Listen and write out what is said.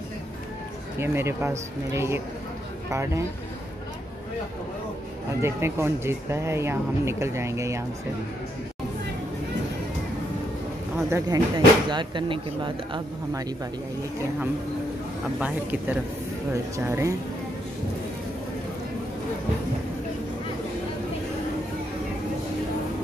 ये मेरे पास मेरे ये कार्ड हैं। अब देखते हैं कौन जीतता है या हम निकल जाएंगे यहाँ से। आधा घंटा इंतज़ार करने के बाद अब हमारी बारी आई है कि हम अब बाहर की तरफ जा रहे हैं।